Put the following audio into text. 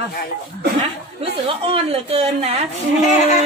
นะรู้สึกว่าอ้อนเหลือเกินนะ